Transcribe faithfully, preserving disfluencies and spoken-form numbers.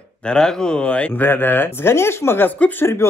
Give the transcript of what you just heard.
Дорогой. Да-да. Сгоняешь в магаз, купишь ребенку.